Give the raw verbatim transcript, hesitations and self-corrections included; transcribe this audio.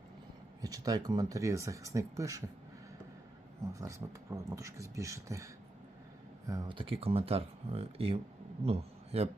Я читаю коментарі, захисник пише. О, зараз ми попробуємо трошки збільшити. Е, Отакий коментар. Е, І, ну, я.